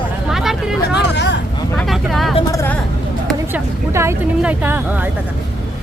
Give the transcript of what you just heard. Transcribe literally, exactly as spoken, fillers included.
ಮಾತಾಡ್ತೀರೇನ್ರೋ? ಮಾತಾಡ್ತೀರಾ? ಒಂದು ನಿಮಿಷ. ಊಟ ಆಯ್ತು, ನಿಮ್ದಾಯ್ತಾ? ಆಯ್ತಕ್ಕ.